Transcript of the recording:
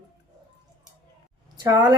చాలా.